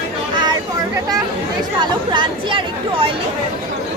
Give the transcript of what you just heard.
আর পরোটাটা বেশ ভালো ক্রাঞ্চি আর একটু অয়েলি।